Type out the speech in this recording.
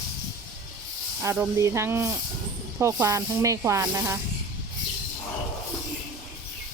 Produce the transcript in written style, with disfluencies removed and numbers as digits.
อารมณ์ดีทั้ง พ่อควานทั้งแม่ควานนะคะ